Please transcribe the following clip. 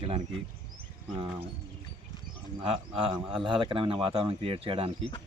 చేయడానికి, ఆహ్లాదకరమైన వాతావరణం క్రియేట్ చేయడానికి.